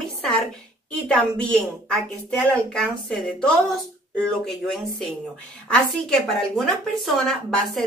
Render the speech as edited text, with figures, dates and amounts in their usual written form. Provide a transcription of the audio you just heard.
Y también a que esté al alcance de todos lo que yo enseño. Así que para algunas personas va a ser